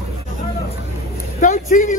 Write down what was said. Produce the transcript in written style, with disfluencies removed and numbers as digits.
Don't teeny.